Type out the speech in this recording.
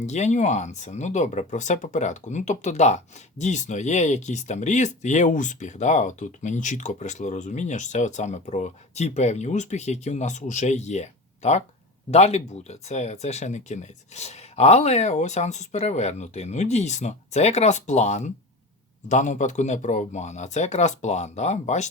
Є нюанси. Ну добре, про все по порядку. Ну, тобто, да, дійсно, є якийсь там ріст, є успіх. Да? Тут мені чітко прийшло розуміння, що це от саме про ті певні успіхи, які у нас вже є. Так? Далі буде, це ще не кінець. Але ось ансус перевернутий. Ну, дійсно, це якраз план. В даному випадку не про обман, а це якраз план. Да? Бачите?